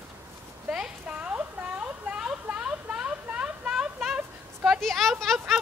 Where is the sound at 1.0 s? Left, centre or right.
Right.